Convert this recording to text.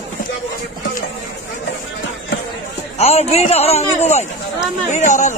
আর বিড়িটা হরান নিবো ভাই, বিড়িটা হরান।